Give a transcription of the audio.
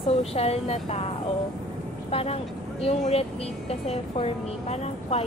Social na tao. Parang yung retreat kasi for me, parang quiet.